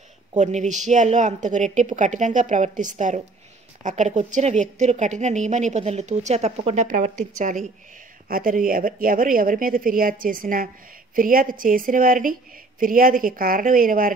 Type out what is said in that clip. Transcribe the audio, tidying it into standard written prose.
కొన్ని విషయాల్లో అంతకు రెట్టింపు కఠినంగా ప్రవర్తిస్తారు. అక్కడికి వచ్చిన వ్యక్తులు కఠిన నియమ నిబంధనలు తూచా తప్పకుండా ప్రవర్తించాలి. అతను ఎవరు ఎవరి మీద ఫిర్యాదు చేసినా ఫిర్యాదు చేసిన వారిని, ఫిర్యాదుకి కారణమైన వారిని.